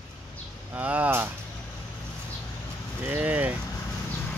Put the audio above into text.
Ah. Yeah.